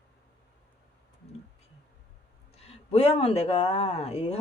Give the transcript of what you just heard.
이렇게. 모양은 내가 이